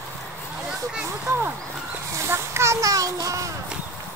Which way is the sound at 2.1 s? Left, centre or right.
Right.